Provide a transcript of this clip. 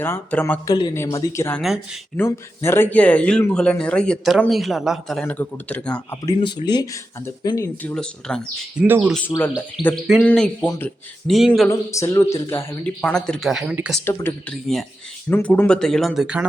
பிற மக்கள் என்னை மதிக்கிறாங்க, இன்னும் நிறைய இல்முகளை நிறைய திறமைகளை அல்லாஹ் தஆலா எனக்கு கொடுத்துருக்கான் அப்படின்னு சொல்லி அந்த பெண் இன்டர்வியூவில் சொல்கிறாங்க. இந்த ஒரு சூழலில் இந்த பெண்ணை போன்று நீங்களும் செல்வத்திற்காக வேண்டி பணத்திற்காக வேண்டி கஷ்டப்பட்டுக்கிட்டு இருக்கீங்க. இன்னும் குடும்பத்தை இழந்து.